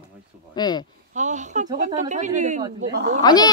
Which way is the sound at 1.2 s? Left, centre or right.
Right.